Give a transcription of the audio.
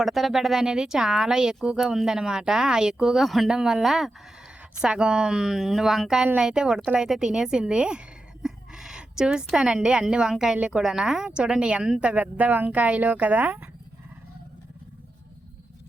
ఉడతల బెడద అనేది చాలా ఎక్కువగా ఉందన్నమాట. ఆ ఎక్కువగా ఉండడం వల్ల సగం వంకాయలను అయితే ఉడతలు అయితే తినేసింది. చూస్తానండి అన్ని వంకాయలు కూడా. చూడండి ఎంత పెద్ద వంకాయలు కదా.